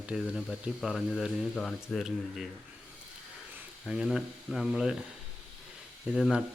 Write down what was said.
ഇതിനെപ്പറ്റി പറഞ്ഞു തരികയും കാണിച്ചു തരികയും ചെയ്യും. അങ്ങനെ നമ്മൾ ഇത്.